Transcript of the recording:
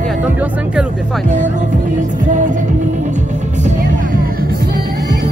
Nie, tą piosenkę lubię, fajnie.